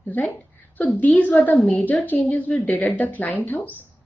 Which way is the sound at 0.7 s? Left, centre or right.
Centre.